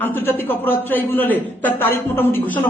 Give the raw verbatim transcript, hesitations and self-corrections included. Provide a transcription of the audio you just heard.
আন্তর্জাতিক অপরাধ ট্রাইব্যুনালে তার তারিখ মোটামুটি ঘোষণা।